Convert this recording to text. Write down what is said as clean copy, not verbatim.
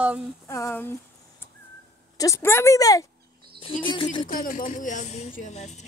Čo spravíme? Nevyužij nukleárnu bombu, ja využijem F.